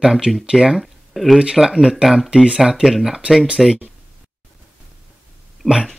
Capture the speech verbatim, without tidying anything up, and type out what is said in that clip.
តាមជញ្ជាំង ឬឆ្លាក់នៅតាមទីសាធារណៈផ្សេងៗ។ បាទ។